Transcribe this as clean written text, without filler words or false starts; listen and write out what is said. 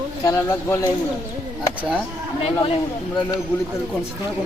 Sir, আমরা গলে। আচ্ছা, তোমরা হলো গুলিতে কোন, তোমরা কোন?